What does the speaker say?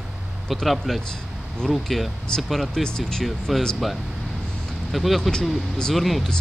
Потраплять в руки сепаратистів чи ФСБ. Так от я хочу звернутися.